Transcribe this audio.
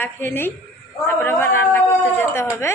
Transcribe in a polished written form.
খেয়ে নেই, তারপরে আবার রান্না করতে যেতে হবে।